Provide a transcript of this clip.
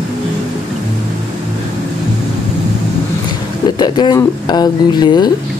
Letakkan gula.